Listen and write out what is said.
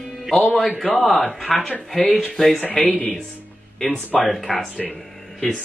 Oh my god, Patrick Page plays Hades. Inspired casting. He's